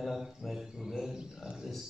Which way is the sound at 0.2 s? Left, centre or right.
Centre.